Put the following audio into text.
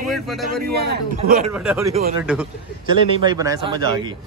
Do it whatever you wanna do. Do it whatever you wanna do. चले नहीं भाई बनाए, समझ आ गई।